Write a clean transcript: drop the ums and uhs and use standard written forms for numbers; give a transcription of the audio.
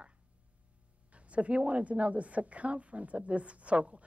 So if you wanted to know the circumference of this circle,